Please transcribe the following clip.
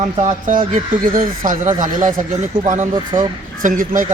आमचा आजचा get together साजरा झालेला आहे. सगळ्यांनी खूप आनंदोत्सव संगीतमय.